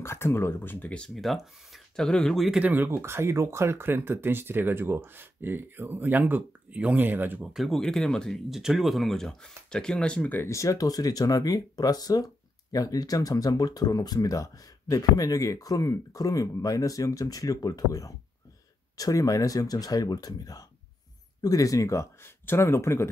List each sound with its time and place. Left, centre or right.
0.0 s speech: left
0.8 s speech: centre
1.1 s speech: centre
2.0 s speech: centre
2.6 s speech: right
3.0 s speech: right
7.5 s speech: centre
8.5 s speech: centre
10.5 s speech: left